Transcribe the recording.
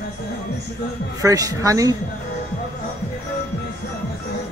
Fresh honey.